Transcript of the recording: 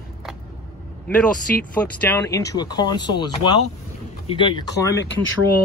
Middle seat flips down into a console as well. You got your climate control.